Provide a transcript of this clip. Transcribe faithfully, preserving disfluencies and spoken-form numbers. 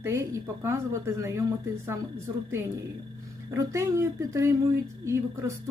І показувати, знайомити саме з рутенією. Рутенію підтримують і використовують.